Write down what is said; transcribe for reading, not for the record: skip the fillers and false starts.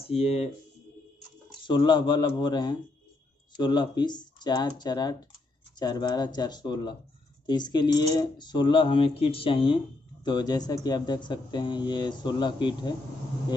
ये 16 बल्ब हो रहे हैं, 16 पीस, 4 4 8 4 12 4 16। तो इसके लिए 16 हमें किट चाहिए। तो जैसा कि आप देख सकते हैं ये 16 किट है।